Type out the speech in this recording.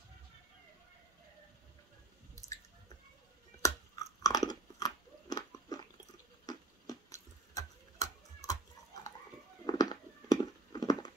(no speech)